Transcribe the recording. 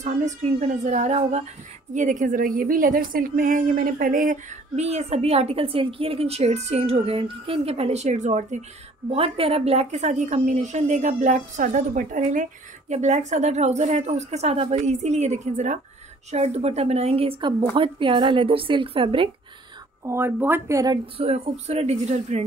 सामने स्क्रीन पर नज़र आ रहा होगा। ये देखें ज़रा, ये भी लेदर सिल्क में है। ये मैंने पहले भी ये सभी आर्टिकल सेल किए, लेकिन शेड्स चेंज हो गए हैं, ठीक है। इनके पहले शेड्स और थे। बहुत प्यारा ब्लैक के साथ ये कम्बिनेशन देगा। ब्लैक सादा दुपट्टा ले लें या ब्लैक सादा ट्राउज़र है तो उसके साथ आप इजीली ये देखें ज़रा शर्ट दुपट्टा बनाएंगे। इसका बहुत प्यारा leather silk fabric और बहुत प्यारा खूबसूरत डिजिटल प्रिंट।